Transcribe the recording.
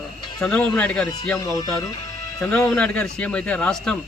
చంద్రబాబు నాయుడు గారు సీఎం అవుతారు. చంద్రబాబు నాయుడు గారు సీఎం అయితే రాష్ట్రం.